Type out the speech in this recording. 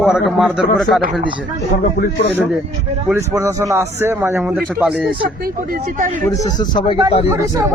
ওরাকে মারধর করে কাটে ফেল দিছে। ওখানকার পুলিশ প্রশাসন? পুলিশ প্রশাসন আসছে, মাঝে মধ্যে ফের পালিয়ে গেছে। পুলিশ প্রশাসন সবাইকে তাড়িয়ে দিচ্ছে।